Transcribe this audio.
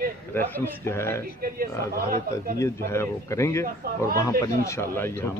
Reference जो है इज़हार ताज़ियत जो है वो करेंगे और वहाँ पर इंशाअल्लाह ये हम।